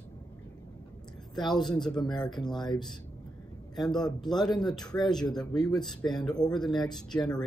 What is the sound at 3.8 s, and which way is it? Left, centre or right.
Speech, centre.